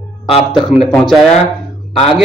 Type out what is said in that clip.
आप तक हमने पहुंचाया। आगे।